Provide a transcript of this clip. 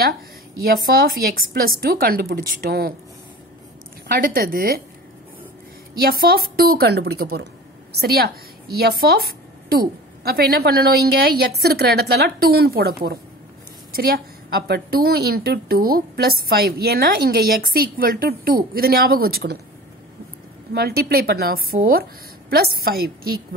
F of x plus 2 கண்டுபிடிச்சிட்டோம். அடுத்தது F of 2 கண்டுபிடிக்க போறோம். சரியா? F of 2 அப்ப என்ன பண்ணணும்? இங்க x இருக்கிற இடத்துலலாம் 2ன்னு போட போறோம். சரியா? அப்ப 2 into 2 plus 5, ஏன்னா இங்க x equal to 2, இதை ஞாபகம் வச்சுக்கணும். மல்டிப்ளை பண்ணா 4 plus 5 equal.